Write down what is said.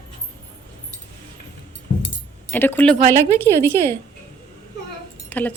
এটা খুললে ভয় লাগবে কি ওদিকে? তাহলে।